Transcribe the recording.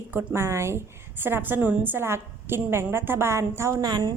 ดกฎหมาย สนับสนุนสลากกินแบ่งรัฐบาลเท่านั้น